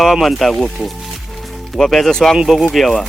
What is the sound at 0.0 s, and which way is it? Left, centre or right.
Speech, centre.